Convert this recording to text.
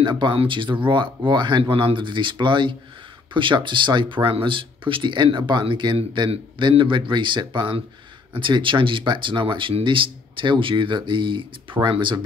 Enter button, which is the right hand one under the display. Push up to save parameters. Push the enter button again, then the red reset button until it changes back to no action. This tells you that the parameters have